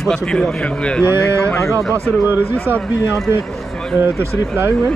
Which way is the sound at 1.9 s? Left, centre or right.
Right.